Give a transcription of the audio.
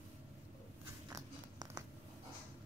(no speech)